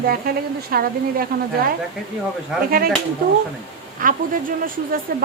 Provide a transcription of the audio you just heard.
দেখালে কিন্তু সারাদিনই দেখানো যায়। দেখাইতেই হবে, এখানে কিন্তু আপুদের জন্য শুজ আছে।